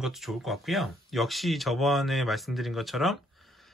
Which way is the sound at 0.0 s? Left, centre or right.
Centre.